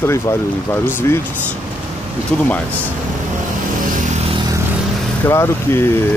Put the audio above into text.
Mostrei vários vídeos e tudo mais. Claro que